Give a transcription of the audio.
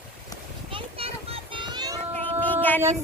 Kaibigan.